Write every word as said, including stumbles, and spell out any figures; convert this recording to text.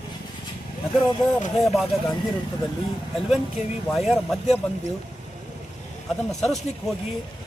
ನಗರದ ಹೃದಯ ಭಾಗ ಗಾಂಧಿ ವೃತ್ತದಲ್ಲಿ eleven K V wire ಮಧ್ಯೆ ಬಂದು ಅದನ್ನು ಸರಿಸ್ಲಿಕ್ಕೆ ಹೋಗಿ.